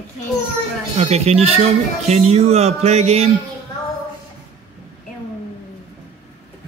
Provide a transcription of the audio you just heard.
Candy Crush. Okay, can you show me? Can you play a game?